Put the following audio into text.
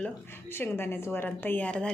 शेंगदाण्याचं वरण तयार झालं.